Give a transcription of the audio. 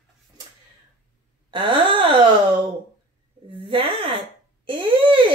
Oh, that is.